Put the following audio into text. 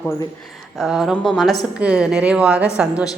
போகுது. ரொம்ப மனசுக்கு நிறைவாக சந்தோஷம்.